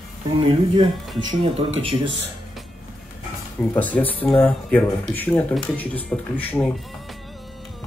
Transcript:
Умные люди, включение только через непосредственно первое включение, только через подключенный.